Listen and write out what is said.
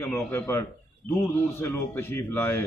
के मौके पर दूर दूर से लोग तशरीफ़ लाए।